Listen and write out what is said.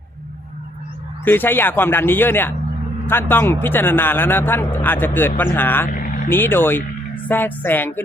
คือใช้ยาความดันเยอะๆเนี่ย ท่านต้องพิจารณาแล้วนะท่านอาจจะเกิดปัญหานี้โดยแทรกแซงขึ้น